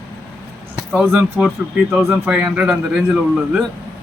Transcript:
1450, 1500 அந்த ரேஞ்சில் உள்ளது.